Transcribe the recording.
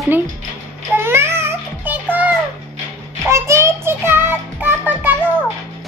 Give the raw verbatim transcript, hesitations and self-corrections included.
नहीं। मम्मा देखो, करो।